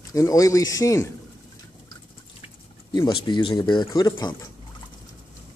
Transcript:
An oily sheen. You must be using a Barracuda pump.